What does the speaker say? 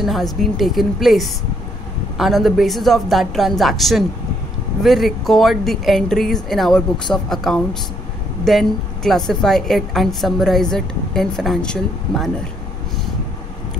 Has been taken place, and on the basis of that transaction we record the entries in our books of accounts, then classify it and summarize it in financial manner.